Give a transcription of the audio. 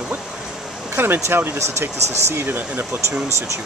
What kind of mentality does it take to succeed in a platoon situation?